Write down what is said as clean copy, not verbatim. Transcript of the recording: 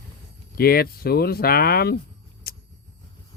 703